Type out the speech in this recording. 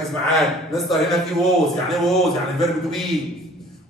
معايا مستر، هنا في was، يعني إيه was؟ يعني verb to be.